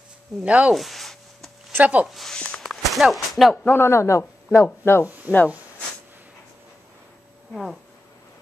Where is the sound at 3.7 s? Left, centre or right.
Left.